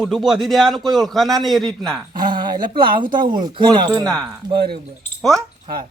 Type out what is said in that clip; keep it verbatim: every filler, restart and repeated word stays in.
મોઢું બોધી દેવાનું, કોઈ ઓળખના નહીં એ રીતના. હા હા, એટલે પેલા આવું તો ઓળખ. ઓળખ ના. બરોબર. હો. હા.